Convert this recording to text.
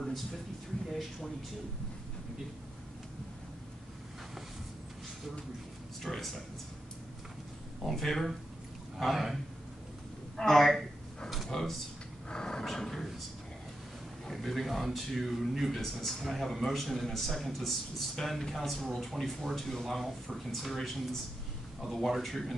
Ordinance 53-22. Thank you. Third reading. Story seconds. All in favor? Aye. Aye. Opposed? Motion carries. Okay, moving on to new business. Can I have a motion and a second to suspend Council Rule 24 to allow for considerations of the water treatment